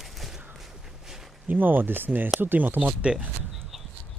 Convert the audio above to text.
今はですね、ちょっと今止まって。